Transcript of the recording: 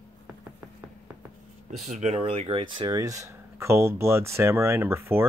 This has been a really great series. Coldblood Samurai number 4.